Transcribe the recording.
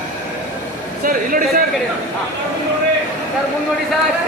Sir, ಇಲ್ಲಿ ನೋಡಿ sir. Sir, ಮುಂದೆ ನೋಡಿ ಸರ್.